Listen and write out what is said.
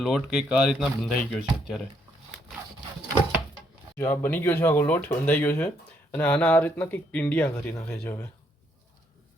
લોટ કંઈક આ રીતના બંધાઈ ગયો છે અત્યારે. જો આ બની ગયો છે, આખો લોટ બંધાઈ ગયો છે અને આના આ રીતના કંઈક પિંડિયા કરી નાખે છે હવે.